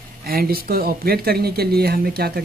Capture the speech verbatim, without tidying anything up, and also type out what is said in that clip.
And इसको operate करने के लिए हमें क्या करना।